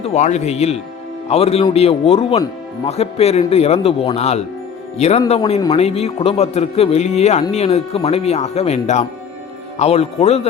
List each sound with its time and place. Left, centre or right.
0.0 s a man's voice: left